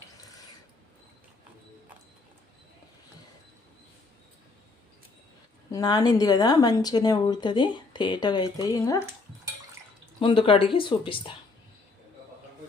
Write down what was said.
నానింది కదా, మంచిగానే ఊడుతుంది, తేటగా అవుతాయి. ఇంకా ముందు కడిగి చూపిస్తా.